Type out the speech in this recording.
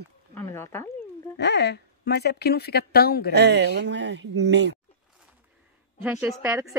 Ah, mas ela tá linda. É, mas é porque não fica tão grande. É, ela não é imensa. Gente, eu espero que vocês